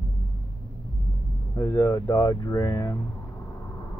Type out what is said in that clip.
There's a Dodge Ram.